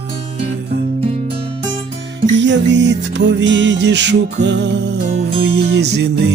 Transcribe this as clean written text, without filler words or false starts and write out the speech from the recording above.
Я відповіді шукав її зіниці.